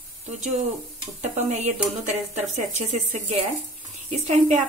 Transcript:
तो जो उत्तपम है ये दोनों तरफ से अच्छे से सिक गया है। इस टाइम पे आप